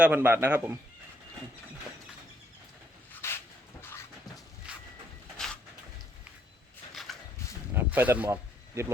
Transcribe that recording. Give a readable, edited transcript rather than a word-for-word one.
9,000 บาทนะครับผม ครับไฟตัดหมอกเรียบ